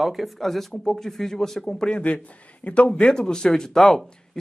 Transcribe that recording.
Que às vezes fica um pouco difícil de você compreender. Então, dentro do seu edital,